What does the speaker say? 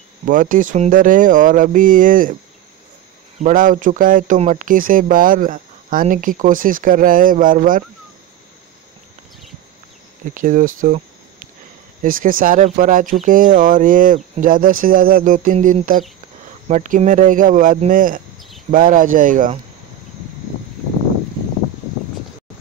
बहुत ही सुंदर है। और अभी ये बड़ा हो चुका है तो मटकी से बाहर आने की कोशिश कर रहा है बार बार। देखिए दोस्तों, इसके सारे पर आ चुके हैं और ये ज़्यादा से ज़्यादा 2-3 दिन तक मटकी में रहेगा, बाद में बाहर आ जाएगा।